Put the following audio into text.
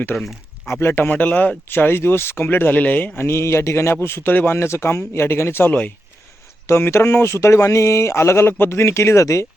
मित्रांनो, आपल्या टमाट्याला 40 दिवस कंप्लीट झालेले आहे आणि या ठिकाणी आपण सुतळी बांधण्याचं काम या ठिकाणी चालू आहे. तर मित्रांनो, सुतळी बांधणी अलग अलग पद्धतीने केली जाते.